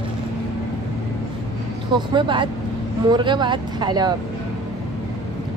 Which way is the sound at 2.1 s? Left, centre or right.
Centre.